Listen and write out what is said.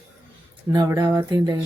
નવડાવવાથી લઈને.